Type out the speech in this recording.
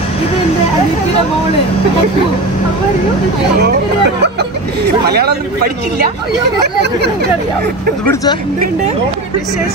ഇത് എന്റെ അനിയത്തിയുടെ മോള്. മലയാളം പഠിച്ചില്ല.